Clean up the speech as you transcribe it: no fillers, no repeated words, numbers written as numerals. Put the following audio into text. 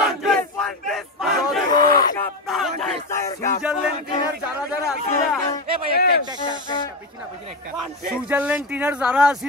Switzerland টিনার যারা যারা আছে, সুইজারল্যান্ড টিনার যারা আছে।